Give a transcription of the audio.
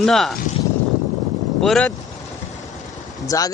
पुन्हा परत जागा.